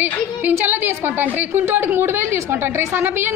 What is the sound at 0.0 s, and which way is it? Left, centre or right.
A woman's voice, right.